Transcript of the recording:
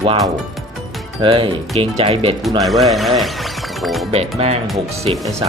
ว้าว เฮ้ย เกรงใจ bet กูหน่อยเว้ย เฮ้ย โอ้โห bet แม่ง 60ไอ้สัส